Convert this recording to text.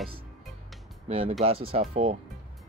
Man, the glass is half full.